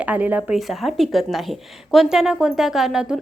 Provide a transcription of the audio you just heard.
आलेला पैसा हा टिकत नाही. कोणत्या ना कोणत्या कारणातून.